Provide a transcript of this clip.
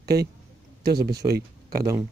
Ok? Deus abençoe cada um.